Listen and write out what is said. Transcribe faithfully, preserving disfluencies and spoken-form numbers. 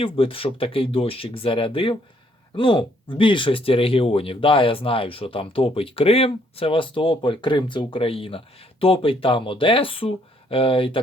Би, щоб такий дощик зарядив. Ну, в більшості регіонів, да, я знаю, що там топить Крим, Севастополь, Крим — це Україна, топить там Одесу е, і так.